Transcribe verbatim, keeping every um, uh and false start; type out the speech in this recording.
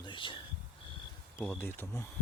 Плоди, тому.